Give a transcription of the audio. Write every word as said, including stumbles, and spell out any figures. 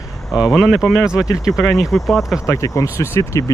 Вона не померзла тільки в крайніх випадках, так як он сусідки.